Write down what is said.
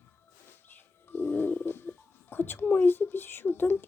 Kaçamayız da biz şuradan.